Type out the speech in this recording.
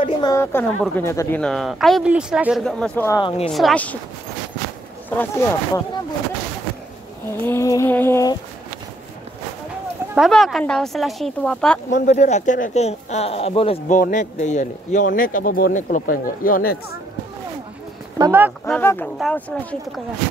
Tadi makan hamburgernya tadi, nak. Ayo beli slushy. Biar gak masuk angin. Slushy. Slushy apa? Hehehe. Baba akan tahu slushy itu apa? Mon beda rakyat rakyat boleh bonek deh ya nih. Yonex apa bonek lupa enggak? Yonex. Baba akan tahu slushy itu kayak apa.